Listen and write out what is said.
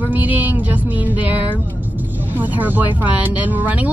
We're meeting Jasmeen there with her boyfriend, and we're running a